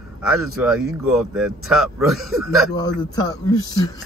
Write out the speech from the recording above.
I just feel like you go off that top, bro. You go off the top. You shoot.